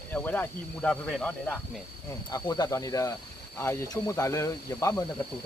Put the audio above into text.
အဝဲဒၣ်ဟံးမူဒါဖဲဖဲနီၤ တဲဒၣ်. အဃိသတးဒီးန့ၣ်ဒီး ယဆိကမိၣ်သးလၢ ယဘၣ်မၢနကတိၤတ